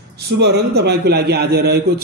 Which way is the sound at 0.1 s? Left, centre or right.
Right.